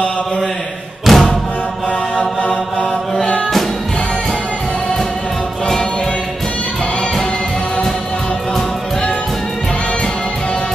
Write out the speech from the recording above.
Barbara Ann. Barbara Ann.